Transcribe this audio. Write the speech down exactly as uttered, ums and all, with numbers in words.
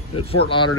At Fort Lauderdale.